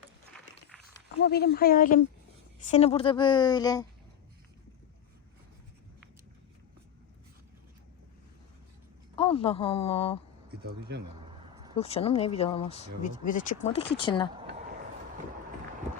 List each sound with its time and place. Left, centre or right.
1.2 s a woman's voice: left; by 3.8 s centre
9.1 s speech: centre
10.5 s speech: right
11.7 s a woman's voice: centre